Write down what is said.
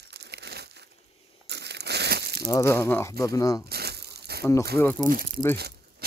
هذا ما أحببنا أن نخبركم به.